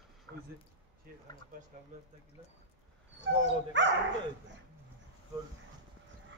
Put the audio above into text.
O'zi Boshqa viloyatdagilar Buxoro deb o'zi.